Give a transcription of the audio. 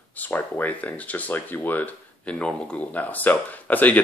Swipe away things just like you would in normal Google Now. So that's how you get